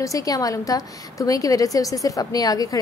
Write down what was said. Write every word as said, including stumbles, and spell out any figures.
उसे क्या मालूम था, धुएं की वजह से उसे सिर्फ अपने आगे खड़े।